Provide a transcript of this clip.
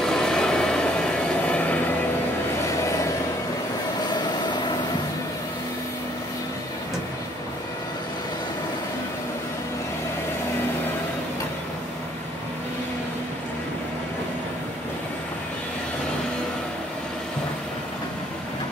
(no speech)